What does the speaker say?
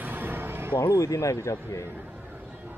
网络一定卖比较便宜。